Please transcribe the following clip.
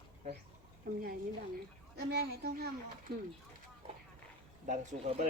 ลำไยนี่ดังนะ ลำไยไหทองคำบ่ อืม ดังสู่เขาบ่